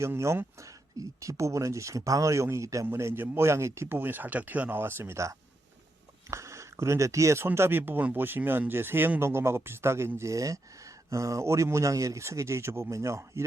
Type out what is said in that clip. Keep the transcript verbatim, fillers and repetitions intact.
공격용, 뒷부분은 이제 지금 방어용이기 때문에 이제 모양이 뒷부분이 살짝 튀어나왔습니다. 그리고 이제 뒤에 손잡이 부분을 보시면 이제 세형동검하고 비슷하게 이제 어, 오리 문양이 이렇게 새겨져 있죠 보면요.